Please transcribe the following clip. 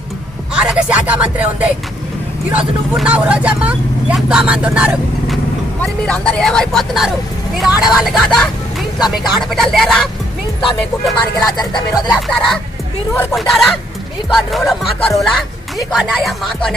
ఆరోగ్య శాఖ మంత్రి ఉంది. ఈరోజు నువ్వున్నావు రోజమ్మ, ఎంతో మంది ఉన్నారు. మరి మీరు అందరు ఏమైపోతున్నారు? మీరు ఆడవాళ్ళు కాదా? మీ ఇంట్లో మీకు ఆడబిడ్డలు లేరా? మీ ఇంట్లో మీ కుటుంబానికి ఇలా జరిగితే మీరు వదిలేస్తారా? మీరు ఊరుకుంటారా? మీకో రూలు మాకో రూలా? మీకో న్యాయం మాకో.